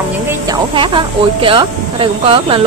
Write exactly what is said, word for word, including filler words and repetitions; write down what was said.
Những cái chỗ khác á. Ui, cái ớt ở đây cũng có ớt lên luôn.